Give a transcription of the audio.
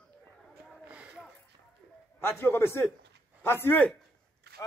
Pa tire ankò, mesye. Pa tire.